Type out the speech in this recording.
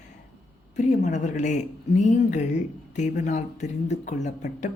பிரியமானவர்களே, நீங்கள் தேவனால் தெரிந்து கொள்ளப்பட்ட